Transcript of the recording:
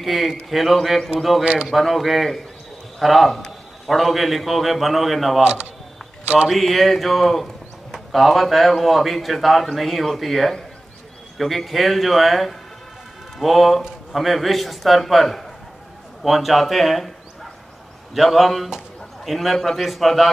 कि खेलोगे कूदोगे बनोगे खराब, पढ़ोगे लिखोगे बनोगे नवाब। तो अभी ये जो कहावत है वो अभी चरितार्थ नहीं होती है, क्योंकि खेल जो है वो हमें विश्व स्तर पर पहुंचाते हैं। जब हम इनमें प्रतिस्पर्धा।